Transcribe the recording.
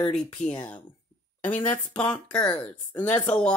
p.m. I mean, that's bonkers. And that's a lot.